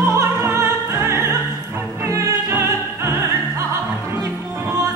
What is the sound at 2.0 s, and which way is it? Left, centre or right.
Opera, right.